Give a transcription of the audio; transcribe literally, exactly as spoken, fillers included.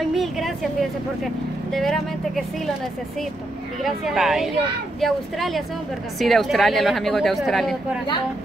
Mil gracias, fíjese, porque de veramente que sí lo necesito. Y gracias Vaya. A ellos, de Australia son, ¿verdad? Sí, de Australia, los amigos de Australia. De.